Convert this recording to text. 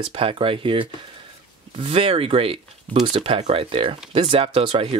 This pack right here, very great booster pack right there. This Zapdos right here.